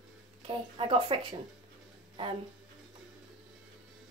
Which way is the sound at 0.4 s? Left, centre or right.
Right.